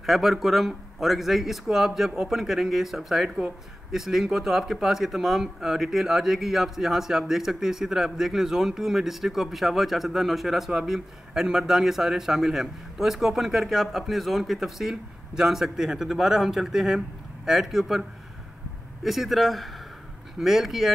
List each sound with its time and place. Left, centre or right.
0.0 s speech: centre
19.0 s speech: centre